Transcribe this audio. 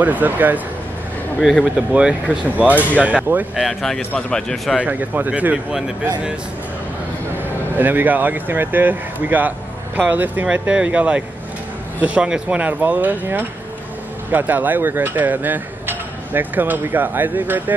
What is up, guys? We're here with the boy Christian Vlogs. You got that boy? Hey, I'm trying to get sponsored by Gymshark. Trying to get sponsored too. Good people in the business. And then we got Augustine right there. We got powerlifting right there. We got like the strongest one out of all of us, you know? Got that light work right there. And then next come up, we got Isaac right there.